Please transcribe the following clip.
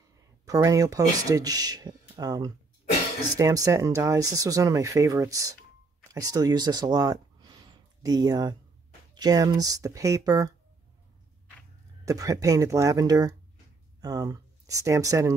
Perennial Postage stamp set and dies. This was one of my favorites. I still use this a lot. The gems, the paper, the painted lavender stamp set and